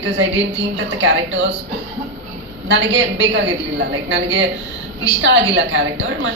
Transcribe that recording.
Because I didn't think that the characters ನನಗೆ ಬೇಕಾಗಿರಲಿಲ್ಲ. Like, ನನಗೆ ಇಷ್ಟ ಆಗಿಲ್ಲ ಕ್ಯಾರೆಕ್ಟರ್.